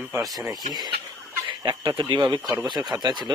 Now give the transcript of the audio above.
পারছে নাকি। একটা তো ডিম আমি খরগোশের খাঁচা ছিল।